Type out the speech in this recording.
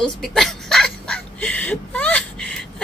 Ospital.